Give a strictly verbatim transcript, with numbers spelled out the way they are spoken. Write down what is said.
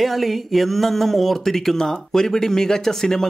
മലയാളി എന്നെന്നും ഓർത്തിരിക്കുന്ന ഒരുപിടി മികച്ച സിനിമ.